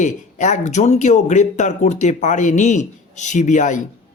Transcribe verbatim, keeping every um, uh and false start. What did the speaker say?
একজনকেও গ্রেপ্তার করতে পারেনি সিবিআই।